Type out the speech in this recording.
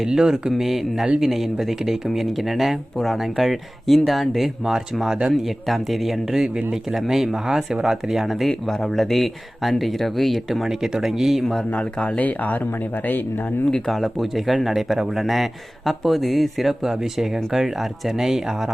எல்லோருக்குமே நல்வினை என்பது கிடைக்கும் என்கின்றன புராணங்கள். இந்த ஆண்டு மார்ச் மாதம் 8ஆம் தேதி அன்று வெள்ளிக்கிழமை மகா சிவராத்திரியானது வரவுள்ளது. அன்று இரவு 8 மணிக்கு தொடங்கி மறுநாள் காலை 6 மணி வரை 4 கால பூஜைகள் நடைபெற உள்ளன. அப்போது சிறப்பு அபிஷேகங்கள், அர்ச்சனை,